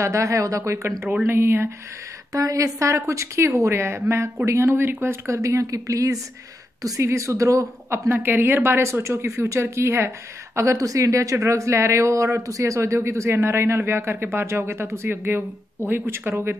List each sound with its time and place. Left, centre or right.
0.0 s a man's voice: right
2.3 s a man's voice: right
8.1 s a man's voice: right